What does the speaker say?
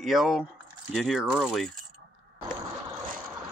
Yo. Get here early.